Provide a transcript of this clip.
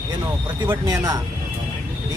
ಏನು ಪ್ರತಿಭಟನೆಯನ್ನು.